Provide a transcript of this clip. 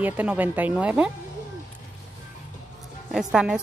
$7.99. Están